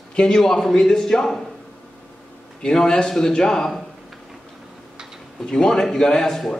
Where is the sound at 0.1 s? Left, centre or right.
Left.